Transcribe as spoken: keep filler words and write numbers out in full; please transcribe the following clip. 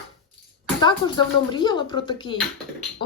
Також давно мріяла про такий.